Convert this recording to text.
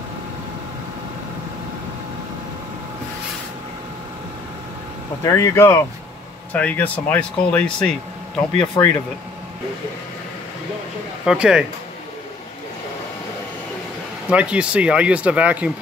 But there you go. That's how you get some ice cold AC. Don't be afraid of it. Okay. Like you see, I used a vacuum